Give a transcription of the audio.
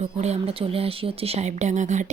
করে আমরা চলে আসি হচ্ছে সাহেবডাঙ্গা ঘাটে।